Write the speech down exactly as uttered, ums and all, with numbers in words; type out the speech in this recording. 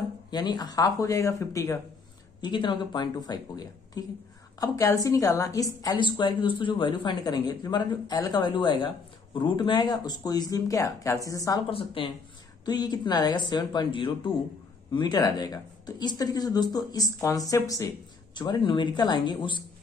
यानी हाफ हो जाएगा फिफ्टी का, ये कितना हो गया point two five हो गया, ठीक है। अब कैल्सी निकालना, इस एल स्क्वायर की दोस्तों जो वैल्यू फाइंड करेंगे तो हमारा जो एल का वैल्यू आएगा रूट में आएगा, उसको इजिली हम क्या कैल्सी से सॉल्व कर सकते हैं। तो ये कितना आ जाएगा seven point zero two metre आ जाएगा। तो इस तरीके से दोस्तों इस कॉन्सेप्ट से जो हमारे न्यूमेरिकल आएंगे उस।